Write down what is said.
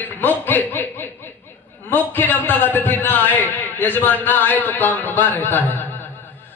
मुख्य जब तक अतिथि ना आए, यजमान ना आए तो काम रुका रहता है।